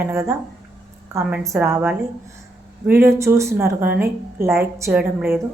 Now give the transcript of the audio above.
కదా, కామెంట్స్ రావాలి. వీడియో చూస్తున్నారు కానీ లైక్ చేయడం లేదు.